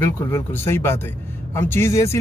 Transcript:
बिल्कुल बिल्कुल सही बात है। हम चीज़ ऐसी।